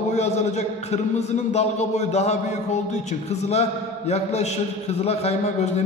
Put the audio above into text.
Boyu azalacak. Kırmızının dalga boyu daha büyük olduğu için kızıla yaklaşır. Kızıla kayma gözlenir.